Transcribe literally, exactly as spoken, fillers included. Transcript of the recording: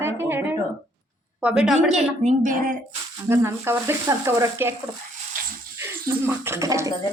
ಎರಡು ಒಬ್ಬಿಟ್ಟು ಒಬ್ಬಿಟ್ಟು. ನಿಂಗೆ ಬೇರೆ. ಹಂಗಾರೆ ನನ್ನ ಕವರ್ ಬೇಕು, ನನ್ನ ಕವರ್ ಅಕ್ಕಿ ಹಾಕ್ಬಿಡು ನನ್ನ ಮಕ್ಳು.